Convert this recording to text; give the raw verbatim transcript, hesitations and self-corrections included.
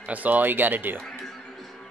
That's all you gotta do.